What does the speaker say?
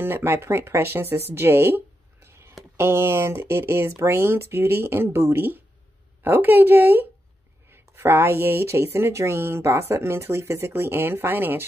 My Printpressions is Jay, and it is Brains, Beauty, and Booty. Okay, Jay. Friday, chasing a dream, boss up mentally, physically, and financially.